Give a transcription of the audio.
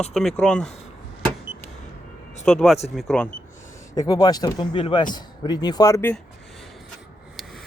Мікрон, 120 мікрон. Як ви бачите, автомобіль весь в рідній фарбі.